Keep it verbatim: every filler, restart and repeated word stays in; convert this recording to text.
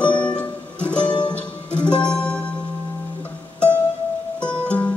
(no speech)